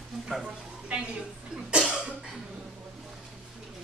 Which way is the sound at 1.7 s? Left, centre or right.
Centre.